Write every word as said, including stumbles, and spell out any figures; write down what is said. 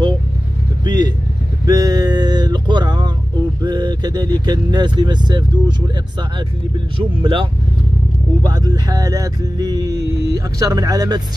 بالقرعة وكذلك الناس اللي ما استافدوش والاقصاءات اللي بالجملة وبعض الحالات اللي أكثر من علامات.